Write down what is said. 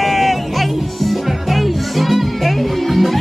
Eish, eish, eish.